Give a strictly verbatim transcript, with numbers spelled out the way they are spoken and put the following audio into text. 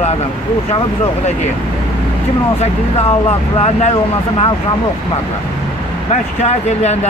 Bu uşağı biz oxudacağıq. iki min on səkkizdə aldatdılar, nə olmasa mənim uşağımı oxutmadılar. Mən şikayət eləyəndə